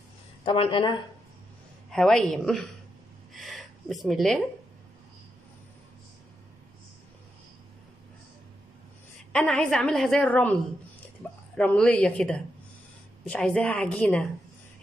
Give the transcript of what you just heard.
طبعا أنا هويم. بسم الله. أنا عايزه اعملها زي الرمل، تبقى رمليه كده، مش عايزاها عجينه.